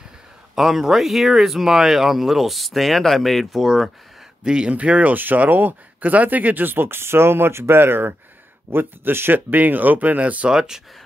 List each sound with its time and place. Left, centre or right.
0.6 s speech: centre
4.5 s speech: right
4.7 s speech: right
10.5 s speech: centre